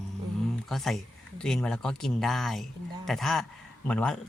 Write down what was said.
ก็ใส่ตู้เย็นไว้แล้วก็กินได้ กินได้ แต่ถ้าเหมือนว่า